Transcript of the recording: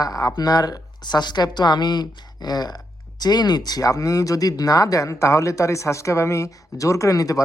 আপনার সাবস্ক্রাইব তো আমি চেয়ে নিচ্ছি, আপনি যদি না দেন তাহলে তার এই সাবস্ক্রাইব আমি জোর করে নিতে পারব।